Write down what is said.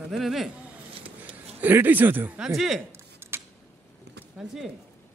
Ready छ त्यो। कान्छी, कान्छी।